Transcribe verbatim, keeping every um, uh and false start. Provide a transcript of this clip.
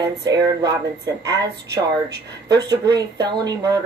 Against Aaron Robinson as charged, first degree felony murder.